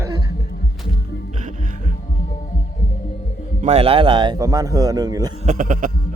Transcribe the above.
ไม้หลายๆ ประมาณเหือหนึ่งนี่แหละ